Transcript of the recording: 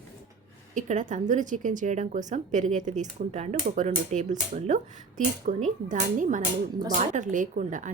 ఇక్కడ తందూరి చికెన్ చేయడం కోసం పెరుగు అయితే తీసుకుంటాడు. ఒక 2 టేబుల్ స్పూన్లు తీసుకొని దాన్ని మనము వాటర్ లేకుండా.